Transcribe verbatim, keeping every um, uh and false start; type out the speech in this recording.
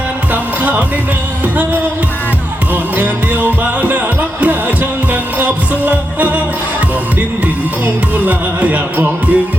ตำข้าวในนา อ่อนแอนเดียวบาน่ารักน่าชังดังอับสลา บอกดินดินทุ่งกุลาอยากบอกถึง